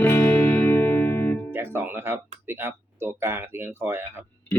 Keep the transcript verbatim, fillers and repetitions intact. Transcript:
แจ็คสองนะครับปิกอัพตัวกลาง single coil นะครับ